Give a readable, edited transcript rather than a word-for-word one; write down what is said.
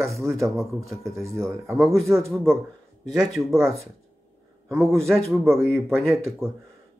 Козлы там вокруг так это сделали. А могу сделать выбор, взять и убраться. А могу взять выбор и понять такое.